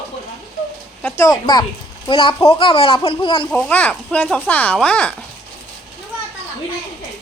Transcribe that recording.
กระจกแบบเวลาพกอะเวลาเพื่อนๆพกอะเพื่อนสาวๆอะ นึกว่าตลับแป้ง